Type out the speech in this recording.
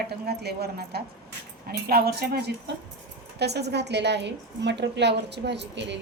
वाटण घातले वरणात आज आणि फ्लावरच्या भाजीत पण तसंच घातलेलं आहे. मटर फ्लावरची भाजी केलेली.